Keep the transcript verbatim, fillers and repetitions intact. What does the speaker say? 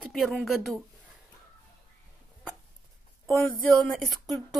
Первом году. Он сделан из скульптуры.